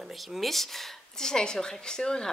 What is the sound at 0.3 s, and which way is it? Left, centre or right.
A woman's voice, centre.